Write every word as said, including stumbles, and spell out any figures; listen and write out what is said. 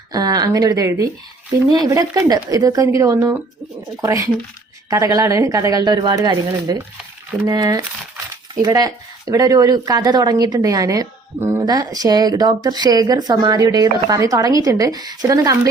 അങ്ങനെ ഒരു ഇത് എഴുതി. പിന്നെ ഇവിടെയൊക്കെ ഉണ്ട്. ഇതൊക്കെ എനിക്ക് തോന്നുന്നു കുറേ കഥകളാണ്, കഥകളുടെ ഒരുപാട് കാര്യങ്ങളുണ്ട്. പിന്നെ ഇവിടെ ഇവിടെ ഒരു ഒരു കഥ തുടങ്ങിയിട്ടുണ്ട് ഞാൻ. എന്താ ശേ ഡോക്ടർ ശേഖർ സമാധിയുടെ എന്നൊക്കെ പറഞ്ഞ് തുടങ്ങിയിട്ടുണ്ട്. പക്ഷെ ഇതൊന്നും കംപ്ലീറ്റ്.